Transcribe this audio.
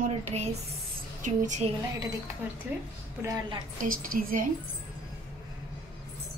ମୋର dress choose ହେଇଗଲା। ଏଇଟା ଦେଖିପାରୁଥିବେ, ପୁରା ଲାଟେଷ୍ଟ ଡିଜାଇନ୍।